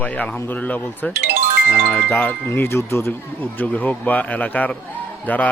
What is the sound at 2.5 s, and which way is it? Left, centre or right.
Speech, left.